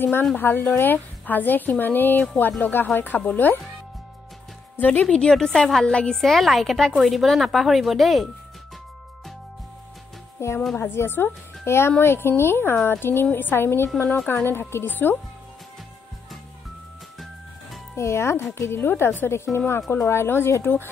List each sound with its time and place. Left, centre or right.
0.4 s a woman's voice: left
4.7 s speech: left
5.0 s a woman's voice: centre
10.4 s a woman's voice: left
14.3 s a woman's voice: left
17.9 s a woman's voice: left